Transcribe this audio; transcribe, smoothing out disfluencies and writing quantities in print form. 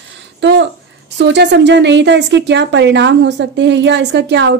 तो सोचा समझा नहीं था इसके क्या परिणाम हो सकते हैं या इसका क्या।